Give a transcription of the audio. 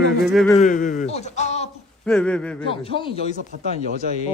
왜? 아, 아파. 왜? 형이 여기서 봤다는 여자애.